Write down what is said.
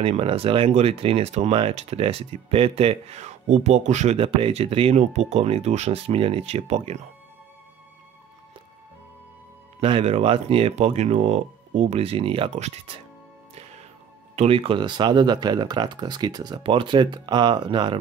Na Zelengori 13. maja 1945. U pokušaju da pređe Drinu, pukovnik Dušan Smiljanić je poginuo. Najverovatnije je poginuo u blizini Jagoštice. Toliko za sada, dakle jedna kratka skica za portret, a naravno